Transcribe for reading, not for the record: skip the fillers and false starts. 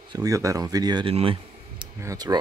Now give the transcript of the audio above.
So we got that on video, didn't we? That's right.